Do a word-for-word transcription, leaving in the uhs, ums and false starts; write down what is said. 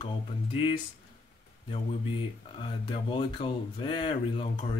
Open this. There will be a diabolical, very long corridor.